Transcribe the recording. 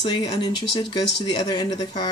Uninterested, goes to the other end of the car.